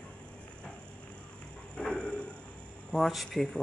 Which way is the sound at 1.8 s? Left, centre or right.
Centre.